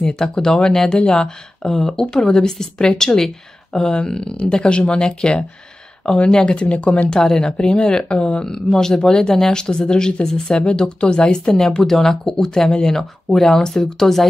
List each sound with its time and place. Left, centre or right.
0.0 s speech: centre
1.6 s speech: centre